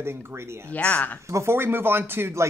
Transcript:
Ingredients. Yeah. Before we move on to